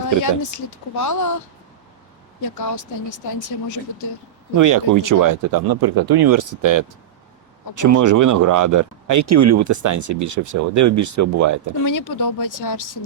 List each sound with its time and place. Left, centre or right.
0.2 s speech: left
2.4 s speech: left
4.5 s speech: right
11.9 s speech: left